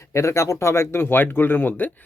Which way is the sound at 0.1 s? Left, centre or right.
Left.